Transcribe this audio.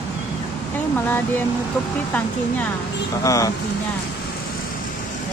Malah dia menutupi tangkinya. Tangkinya.